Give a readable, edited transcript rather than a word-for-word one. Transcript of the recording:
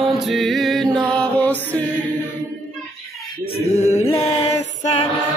Du nord au sud, se laissa.